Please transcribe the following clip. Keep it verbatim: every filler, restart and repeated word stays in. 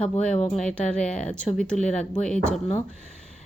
খাবো এবং এটার ছবি তুলে রাখবো এই জন্য।